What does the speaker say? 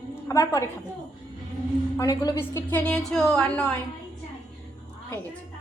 আবার পরে খাবে। অনেকগুলো বিস্কিট খেয়ে নিয়েছো, আর নয়, হয়ে গেছে।